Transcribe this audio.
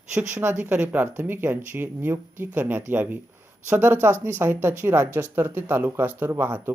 शिक्षणाधिकारी प्राथमिक यांची नियुक्ती करण्यात यावी. सदर चाचणी साहित्याची राज्यस्तर ते तालुकास्तर वाहतूक.